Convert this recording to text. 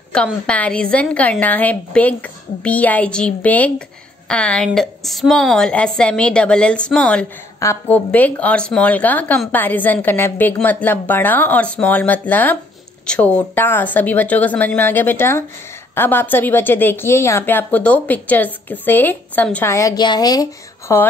Comparison करना है big, BIG big and small, SMALL small. आपको बिग और स्मॉल का कंपैरिजन करना है। बिग मतलब बड़ा और स्मॉल मतलब छोटा। सभी बच्चों को समझ में आ गया बेटा? अब आप सभी बच्चे देखिए, यहाँ पे आपको दो पिक्चर्स से समझाया गया है।